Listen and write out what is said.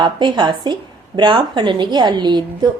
ಚಾಪೆ ಹಾಸಿ ಬ್ರಾಹ್ಮಣನಿಗೆ ಅಲ್ಲಿ ಇದ್ದು.